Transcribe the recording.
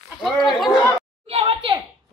આ છોકરો ખોટો વચ્ચે.